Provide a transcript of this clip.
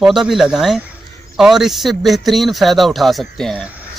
पौधा भी लगाएं और इससे बेहतरीन फ़ायदा उठा सकते हैं।